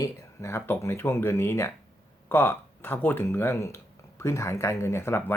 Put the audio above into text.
นะครับตกในช่วงเดือนนี้เนี่ย ก็ถ้าพูดถึงเรื่องพื้นฐานการเงินเนี่ยสำหรับวัน